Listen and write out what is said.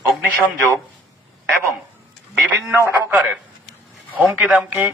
অগ্নিসংযোগ এবং বিভিন্ন প্রকারের হুমকি দামকি।